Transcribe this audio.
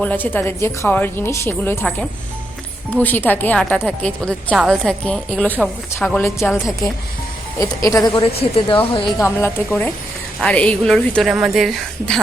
আছে তাদের যে খাওয়ার জিনিস সেগুলোই থাকে। ভুসি থাকে, আটা থাকে, ওদের চাল থাকে, এগুলো সব ছাগলের চাল থাকে। এটাতে করে খেতে দেওয়া হয় এই গামলাতে করে। আর এইগুলোর ভিতরে আমাদের ধান।